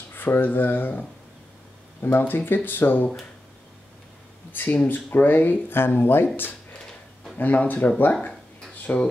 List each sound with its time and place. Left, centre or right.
0.1 s speech: left
4.5 s speech: left